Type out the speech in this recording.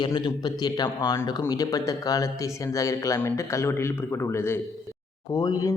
238ஆம் ஆண்டுக்கும் இடைப்பட்ட காலத்தை சேர்ந்ததாக இருக்கலாம் என்று கல்வெட்டில் குறிப்பிட்டுள்ளது. கோயிலின்.